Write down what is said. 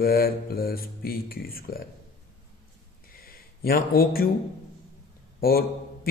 Plus PQ square. यहाँ OQ और